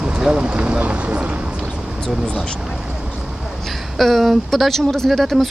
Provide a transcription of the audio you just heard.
Матеріалами кримінального провадження. Це однозначно. В подальшому розглядатиме.